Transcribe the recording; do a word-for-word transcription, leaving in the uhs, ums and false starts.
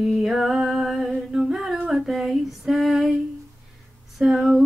We are, no matter what they say. So.